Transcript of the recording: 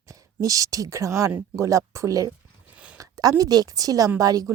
মিষ্টি ঘ্রাণ গোলাপ ফুলের। আমি দেখছিলাম বাড়িগুলো।